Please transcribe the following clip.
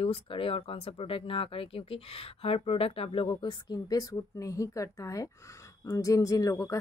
Use करें और कौन सा प्रोडक्ट ना करें, क्योंकि हर प्रोडक्ट आप लोगों को स्किन पे सूट नहीं करता है। जिन जिन लोगों का।